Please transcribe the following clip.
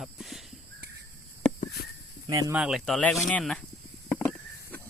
แน่นมากเลย ตอนแรกไม่แน่นนะ